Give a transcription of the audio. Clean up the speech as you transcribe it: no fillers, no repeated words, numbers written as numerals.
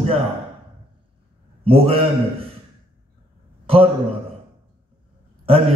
شجاع مغامر قرر أن.